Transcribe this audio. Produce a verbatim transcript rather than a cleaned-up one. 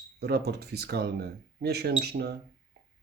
Raport fiskalny miesięczny.